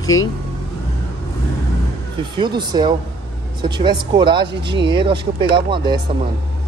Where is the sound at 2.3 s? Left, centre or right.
Centre.